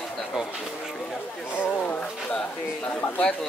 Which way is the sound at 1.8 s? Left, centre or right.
Left.